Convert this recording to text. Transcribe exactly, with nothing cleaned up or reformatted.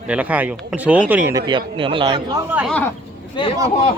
ได้ราคาอยู่ มันสูงตัวนี้ได้เปรียบเนื้อมันหลาย สองร้อย